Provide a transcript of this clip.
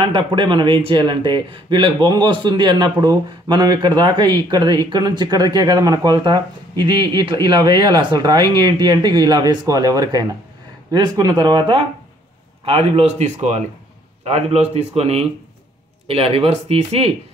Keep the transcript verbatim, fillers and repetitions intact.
అలాంటప్పుడే మనం ఏం చేయాలంటే వీళ్ళకి బొంగ వస్తుంది అన్నప్పుడు మనం ఇక్కడ దాకా ఇక్కడ ఇక్కడ నుంచి ఇక్కడికే కదా మన కొలత, ఇది ఇట్లా ఇలా వేయాలి. అసలు డ్రాయింగ్ ఏంటి అంటే ఇలా వేసుకోవాలి ఎవరికైనా. వేసుకున్న తర్వాత ఆది బ్లౌజ్ తీసుకోవాలి. ఆది బ్లౌజ్ తీసుకొని ఇలా రివర్స్ తీసి.